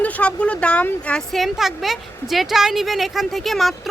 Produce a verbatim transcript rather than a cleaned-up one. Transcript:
সবগুলো দাম সেম থাকবে, যেটাই নেবেন এখান থেকে মাত্র।